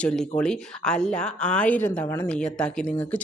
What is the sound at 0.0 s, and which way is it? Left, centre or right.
Speech, centre.